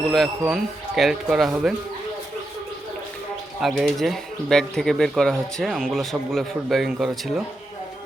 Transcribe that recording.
এখন ক্যারেট করা হবে। আগে এই যে ব্যাগ থেকে বের করা হচ্ছে আমগুলো, সবগুলো ফ্রুট ব্যাগিং করা ছিল।